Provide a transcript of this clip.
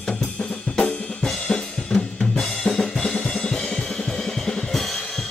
(no speech)